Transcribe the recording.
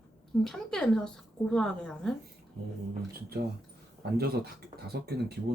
참깨 냄새가 싹 고소하게 나는. 오, 이건 진짜 앉아서 5개는 기본.